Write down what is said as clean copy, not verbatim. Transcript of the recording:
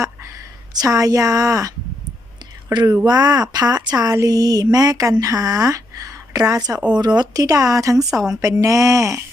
ชายา หรือว่าพระชาลีแม่กัณหา ราชโอรสธิดาทั้งสองเป็นแน่